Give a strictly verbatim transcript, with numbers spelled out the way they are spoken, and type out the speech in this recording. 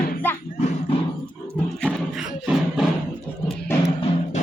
దా.